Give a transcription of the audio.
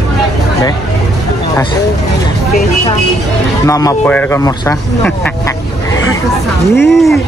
¿Ve? No vamos a poder almorzar. No.